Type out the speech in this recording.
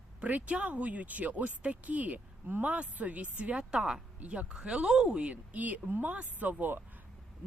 Притягуючи ось такі масові свята, як Хеллоуін, і масово.